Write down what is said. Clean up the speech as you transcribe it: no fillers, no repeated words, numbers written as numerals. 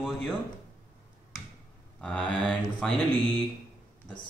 Over here. And finally, the